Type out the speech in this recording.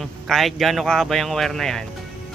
Kahit gaano kahaba yung wire na yan,